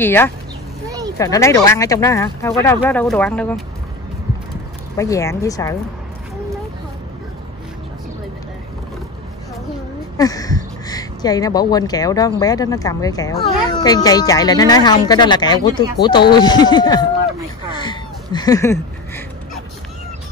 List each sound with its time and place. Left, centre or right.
0.0 s speech: centre
0.8 s a sound: centre
1.1 s speech: centre
4.9 s speech: centre
10.1 s speech: centre
17.7 s a sound: centre